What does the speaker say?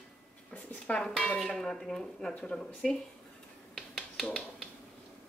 As is parang tanggalin lang natin yung natural kasi. So,